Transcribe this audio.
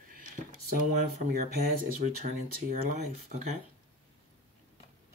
Someone from your past is returning to your life, okay?